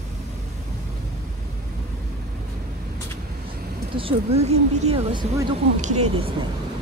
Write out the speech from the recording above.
私はブーゲンビリアがすごいどこも綺麗ですね。